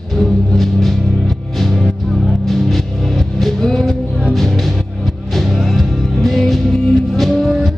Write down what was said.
Maybe.